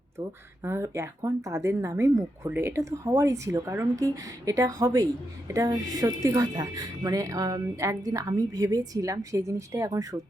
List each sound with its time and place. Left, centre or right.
0.2 s speech: right
2.4 s speech: right
7.8 s speech: right